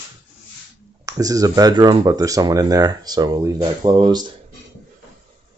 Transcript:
This is a bedroom, but there's someone in there, so we'll leave that closed.